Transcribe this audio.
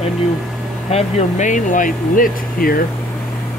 And you have your main light lit here.